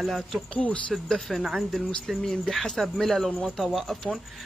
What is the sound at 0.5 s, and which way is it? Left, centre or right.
Speech, left.